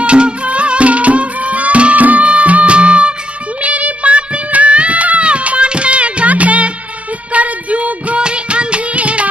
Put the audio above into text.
मेरी बात ना मानेगा ते कर दूं घोर अंधेरा।